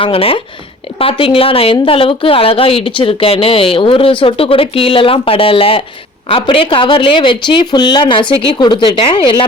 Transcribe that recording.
வாங்கினேன். பார்த்தீங்களா நான் எந்த அளவுக்கு அழகாக இடிச்சிருக்கேன்னு. ஒரு சொட்டு கூட கீழெல்லாம் படலை. அப்படியே கவர்லேயே வச்சு ஃபுல்லாக நசுக்கி கொடுத்துட்டேன். எல்லாமே.